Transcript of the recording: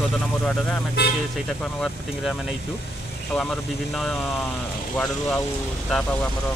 14 number ୱାର୍ଡ଼ରେ ଆମେ ଟିକେ ସେଇଟାକୁ ଆମେ ୱାର୍ ଫୁଟିଂରେ ଆମେ ନେଇଛୁ। ଆଉ ଆମର ବିଭିନ୍ନ ୱାର୍ଡ଼ରୁ ଆଉ ଷ୍ଟାଫ୍ ଆଉ ଆମର।